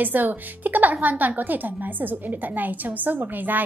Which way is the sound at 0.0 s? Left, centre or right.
Right.